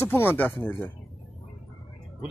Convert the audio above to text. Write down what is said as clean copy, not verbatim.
Pulla dəfn eləyək?